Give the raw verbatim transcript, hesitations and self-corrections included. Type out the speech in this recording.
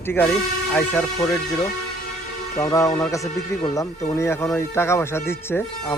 একটি গাড়ি আইসার four eight zero, তো আমরা ওনার কাছে বিক্রি করলাম। তো উনি এখন ওই টাকা পয়সা দিচ্ছে।